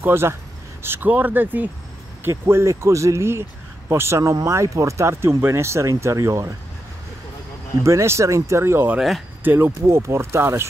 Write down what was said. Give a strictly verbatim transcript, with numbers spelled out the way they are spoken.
Cosa? Scordati che quelle cose lì possano mai portarti un benessere interiore. Il benessere interiore te lo può portare.